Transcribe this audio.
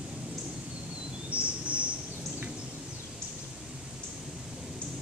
(no speech)